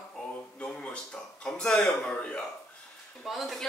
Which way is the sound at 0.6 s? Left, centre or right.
Centre.